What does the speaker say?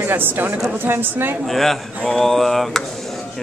I got stoned a couple times tonight. Yeah, well,